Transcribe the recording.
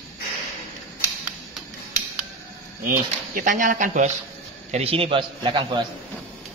Nih, kita nyalakan bos. Dari sini bos, belakang bos.